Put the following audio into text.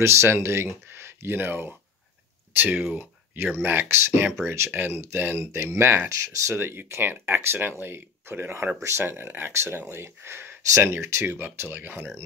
Is sending, you know, to your max amperage, and then they match so that you can't accidentally put in 100% and accidentally send your tube up to like 100.